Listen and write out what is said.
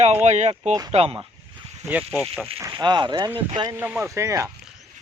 હોય એક પોપટામાં. એક પોપટા. હા, રેમી 3 નંબર સણ્યા.